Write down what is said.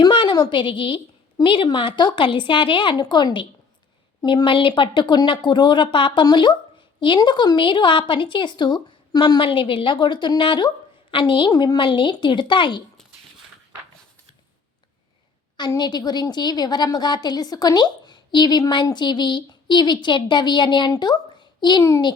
అభిమానము పెరిగి మీరు మాతో కలిశారే అనుకోండి. మిమ్మల్ని పట్టుకున్న క్రూర పాపములు ఎందుకు మీరు ఆ పని చేస్తూ మమ్మల్ని వెళ్ళగొడుతున్నారు అని మిమ్మల్ని తిడతాయి. అన్నిటి గురించి వివరముగా తెలుసుకొని ఇవి మంచివి, ఇవి చెడ్డవి అని అంటూ ఇన్ని.